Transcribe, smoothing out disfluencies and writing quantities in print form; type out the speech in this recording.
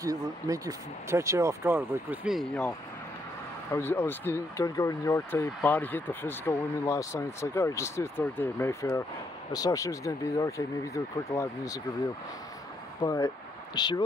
Make you catch you off guard. Like with me, you know, I was going to go to New York today. Body hit the physical limit last night. It's like, all right, just do a third day at Mayfair. I saw she was going to be there. Okay, maybe do a quick live music review. But she really